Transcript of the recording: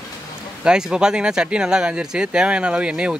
Guys, இப்போ பார்த்தீங்கன்னா சட்டி நல்லா காஞ்சிருச்சு. தேவையான அளவு எண்ணெயை.